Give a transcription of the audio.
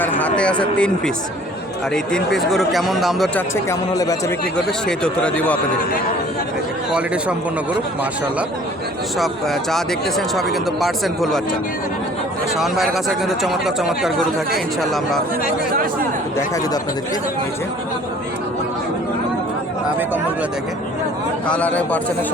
আর হাতে আছে 3 পিস। আর এই 3 পিস গরু কেমন দাম দর চাচ্ছে, কেমন হলে বেচা বিক্রি করবে সেই তথ্যটা দিব আপনাদের। কোয়ালিটি সম্পন্ন গরু মাশাআল্লাহ, সব যা দেখতেছেন সবই কিন্তু পার্সেন্ট ফুল বাচ্চা। শাওন ভাইয়ের কাছে কিন্তু চমৎকার চমৎকার গরু থাকে। ইনশাআল্লাহ আমরা দেখা যদি আপনাদেরকে। এই যে আমি কম্বলগুলো দেখেন, কালারে পার্সেন্টের।